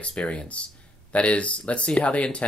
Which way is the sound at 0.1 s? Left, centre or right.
Left.